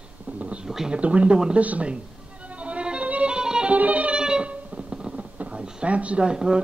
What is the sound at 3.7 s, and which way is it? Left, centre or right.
Music, right.